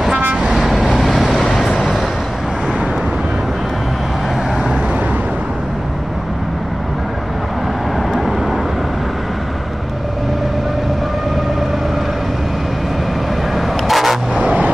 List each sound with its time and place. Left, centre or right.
0.2 s vehicle: right
0.5 s vehicle: centre
8.1 s vehicle: centre
13.6 s vehicle: centre
14.3 s vehicle: right